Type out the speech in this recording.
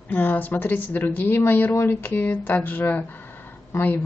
Смотрите другие мои ролики, также мои.